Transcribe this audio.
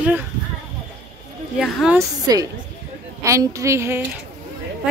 यहाँ से एंट्री है।